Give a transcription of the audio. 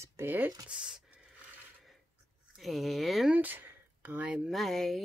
Bits, and I may